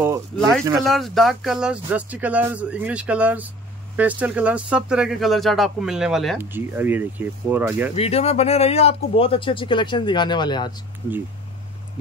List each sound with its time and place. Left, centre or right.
0.0 s speech: centre
7.9 s speech: centre